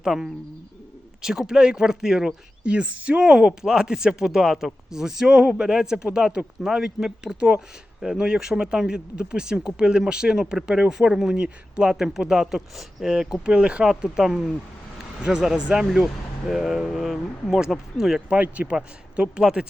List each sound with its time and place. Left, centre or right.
0.0 s speech: centre
3.2 s speech: centre
18.4 s a man's voice: right